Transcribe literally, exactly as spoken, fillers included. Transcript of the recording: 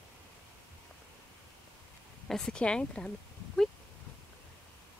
Essa aqui é a entrada. Ui!